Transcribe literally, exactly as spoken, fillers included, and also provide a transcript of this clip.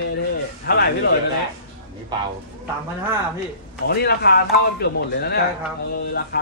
เท่เท่เท่าไหร่พี่หลอยตัวนี้ อันนี้เบา สามพันห้าพี่ อ๋อนี่ราคาเท่ากันเกือบหมดเลยนะเนี่ย ใช่ครับ เออราคา